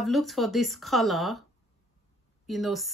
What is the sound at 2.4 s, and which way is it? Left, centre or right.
Speech, centre.